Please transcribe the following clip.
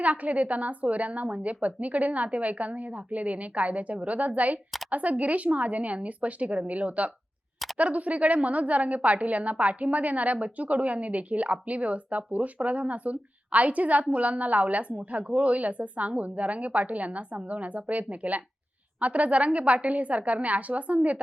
दाखले देताना सोयऱ्यांना म्हणजे पत्नीकडील नातेवाईकांना हे दाखले देणे कायद्याच्या विरोधात जाईल, असं गिरीश महाजन यांनी स्पष्टीकरण दिलं होतं. तर दुसरीकडे मनोज जरांगे पाटील यांना पाठिंबा देणाऱ्या बच्चू कडू यांनी देखील आपली व्यवस्था पुरुष प्रधान असून आईची जात मुलांना लावल्यास मोठा घोळ होईल असं सांगून जरांगे पाटील यांना समजवण्याचा प्रयत्न केलाय. मात्र जरांगे पाटील हे सरकारने आश्वासन देत.